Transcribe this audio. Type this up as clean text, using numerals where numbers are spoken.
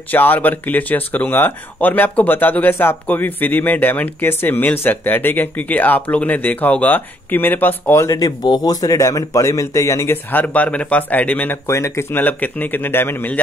4 बार clear chest करूंगा। और मैं आपको बता दूंगा आपको भी फ्री में डायमंड कैसे मिल सकता है, ठीक है, क्योंकि आप लोगों ने देखा होगा कि मेरे पास ऑलरेडी बहुत सारे डायमंड पड़े मिलते हैं, यानी कि हर बार मेरे पास आईडी में ना कोई ना किसी मतलब कितने कितने डायमंड मिल